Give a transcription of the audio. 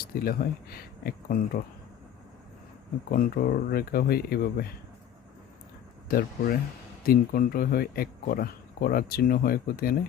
দিলে হয় এক কণ্ঠ, কণ্ঠ রেখা হয় এভাবে। তারপরে তিন কণ্ঠ হয় এক কড়া, কড়ার চিহ্ন হয় কোথায়?